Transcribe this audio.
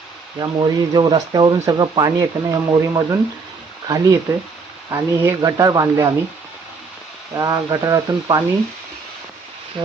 या मोरी जो रस्त्यावरून सगळं पाणी येतं ना, या मोरीमधून खाली येतं. आणि हे गटार बांधले आम्ही, त्या गटारातून पाणी.